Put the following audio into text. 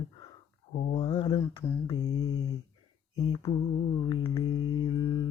പൂവാരൻ തുമ്പി ഈ പൂവിളിയിൽ.